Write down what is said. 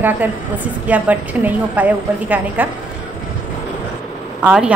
लगाकर कोशिश किया बट नहीं हो पाया ऊपर दिखाने का। और।